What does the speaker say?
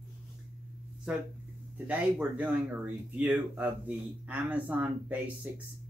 So today we're doing a review of the AmazonBasics